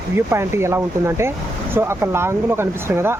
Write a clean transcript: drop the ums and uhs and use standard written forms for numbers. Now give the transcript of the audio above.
view point ఎలా ఉంటుందంటే, so అక్కడ లాంగ్లో కనిపిస్తుంది కదా,